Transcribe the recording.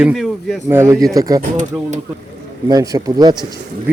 Мелоді така. Менше по 20.